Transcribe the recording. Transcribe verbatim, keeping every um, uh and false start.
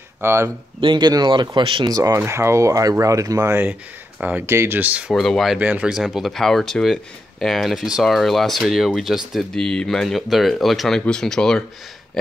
Uh, I've been getting a lot of questions on how I routed my uh, gauges for the wideband, for example, the power to it. And if you saw our last video, we just did the manual, the electronic boost controller.